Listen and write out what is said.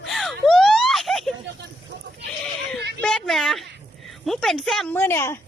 โอ้ย เบสแหม มึงเป็นแชมป์มื้อเนี่ย